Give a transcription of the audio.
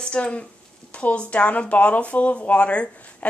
System pulls down a bottle full of water.